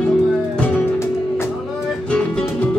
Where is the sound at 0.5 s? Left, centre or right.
Left.